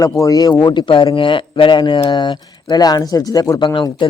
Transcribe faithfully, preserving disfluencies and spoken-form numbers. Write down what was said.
போய் ஓட்டி பாருங்கள். விலை விலை அனுசரித்து தான் கொடுப்பாங்க. நமக்கு.